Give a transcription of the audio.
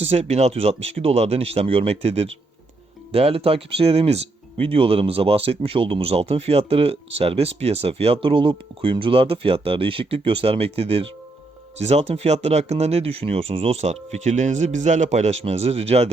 ise 1662 dolardan işlem görmektedir. Değerli takipçilerimiz, videolarımıza bahsetmiş olduğumuz altın fiyatları serbest piyasa fiyatları olup kuyumcularda fiyatlar değişiklik göstermektedir. Siz altın fiyatları hakkında ne düşünüyorsunuz dostlar? Fikirlerinizi bizlerle paylaşmanızı rica ederim.